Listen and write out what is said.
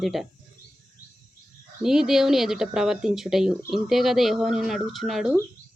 ఎదుట ప్రవర్తించుటయు. ఇంతే కదా యెహోవా నిన్ను అడుగుచున్నాడు.